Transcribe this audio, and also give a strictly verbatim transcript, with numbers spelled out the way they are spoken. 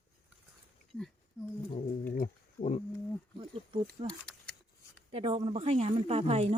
โอ้ อ้วน อุดปุดว่ะ แต่ดอกมันบ่ค่อยงามมันปลาไผ่เนาะ.